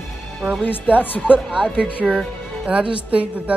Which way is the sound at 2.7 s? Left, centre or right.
Right.